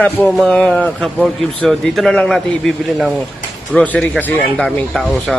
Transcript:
Po mga ka-4 Cubes, so dito na lang natin ibibili ng grocery kasi ang daming tao sa